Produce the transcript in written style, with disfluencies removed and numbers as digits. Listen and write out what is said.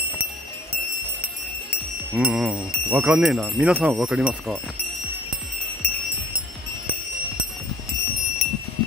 うんうん、わかんねえな。皆さんわかりますか？